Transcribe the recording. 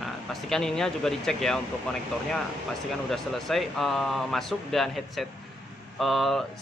Nah, pastikan ininya juga dicek ya untuk konektornya, pastikan udah selesai masuk dan headset.